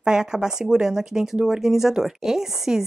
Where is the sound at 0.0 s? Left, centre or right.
Centre.